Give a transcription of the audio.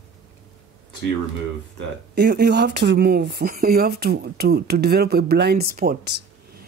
So you remove that. You have to remove, you have to develop a blind spot.